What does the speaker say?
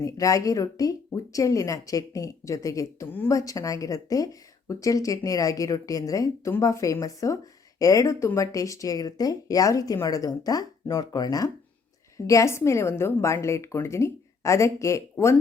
ರಾಗಿ ರೊಟ್ಟಿ ಹುಚ್ಚೆಳ್ಳಿನ ಚಟ್ನಿ ಜೊತೆಗೆ ತುಂಬ ಚೆನ್ನಾಗಿರುತ್ತೆ. ಹುಚ್ಚೆಳ್ಳು ಚಟ್ನಿ ರಾಗಿ ರೊಟ್ಟಿ ಅಂದರೆ ತುಂಬ ಫೇಮಸ್ಸು. ಎರಡು ತುಂಬ ಟೇಸ್ಟಿಯಾಗಿರುತ್ತೆ. ಯಾವ ರೀತಿ ಮಾಡೋದು ಅಂತ ನೋಡ್ಕೊಳ್ಳೋಣ. ಗ್ಯಾಸ್ ಮೇಲೆ ಒಂದು ಬಾಣಲೆ ಇಟ್ಕೊಂಡಿದ್ದೀನಿ. ಅದಕ್ಕೆ ಒಂದು